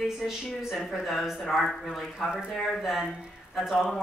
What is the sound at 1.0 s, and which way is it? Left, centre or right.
Speech, centre.